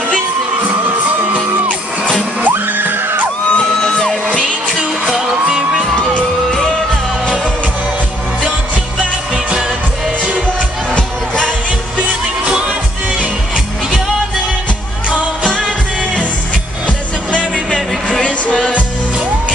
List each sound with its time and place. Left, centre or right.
2.5 s music: right
3.5 s music: left
5.3 s music: centre
9.3 s music: right
11.0 s music: left
17.6 s music: left